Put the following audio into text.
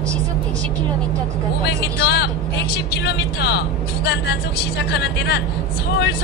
시속 110km 구간 500m 앞 110km 구간 단속 시작하는 데는 서울.